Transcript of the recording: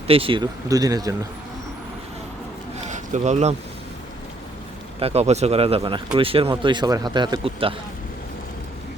23 euro 2 দিনের জন্য। তো ভাবলাম টাকা অপচয় করা যাবে না। ক্রোয়েশিয়ার মতোই সবার হাতে হাতে কুত্তা।